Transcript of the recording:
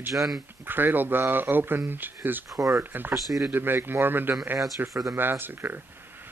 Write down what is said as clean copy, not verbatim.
Judge Cradlebaugh opened his court and proceeded to make Mormondom answer for the massacre.